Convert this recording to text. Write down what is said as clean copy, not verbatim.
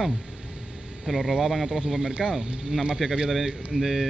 Se lo robaban a todos los supermercados. Una mafia que había de